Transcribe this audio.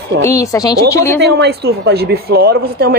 Isso, a gente utiliza. Ou você tem uma estufa para gibiflora, ou você tem uma